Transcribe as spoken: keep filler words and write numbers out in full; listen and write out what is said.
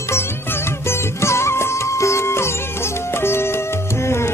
(no speech)